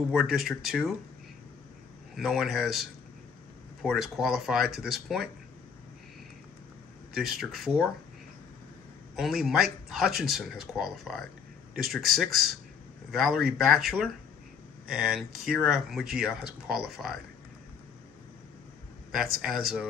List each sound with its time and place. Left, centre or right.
0.1 s speech: centre
2.1 s speech: centre
7.2 s speech: centre
9.1 s speech: centre
19.4 s speech: centre